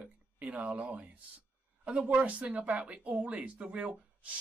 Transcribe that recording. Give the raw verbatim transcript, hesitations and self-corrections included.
In our lives. And the worst thing about it all is the real